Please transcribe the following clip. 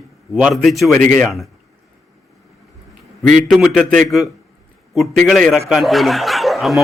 വർദ്ധിച്ചു വരികയാണ്. വീട്ടുമുറ്റത്തേക്ക് കുട്ടികളെ ഇറക്കാൻ പോലും അമ്മ.